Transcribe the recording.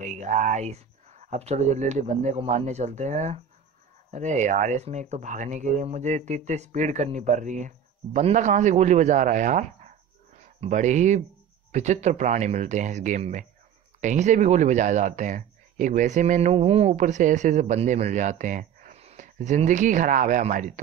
Guys. अब चलो जल्दी जल्दी बंदे को मारने चलते हैं। अरे यार इसमें एक तो भागने के लिए मुझे इतनी इतनी स्पीड करनी पड़ रही है। बंदा कहाँ से गोली बजा रहा है यार। बड़े ही विचित्र प्राणी मिलते हैं इस गेम में, कहीं से भी गोली बजाए जाते हैं। एक वैसे मैं नूब हूँ, ऊपर से ऐसे ऐसे बंदे मिल जाते हैं। ज़िंदगी ख़राब है हमारी तो।